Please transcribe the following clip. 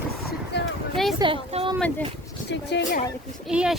Neyse tamam hadi. Çiçekçiye geldik. İyi.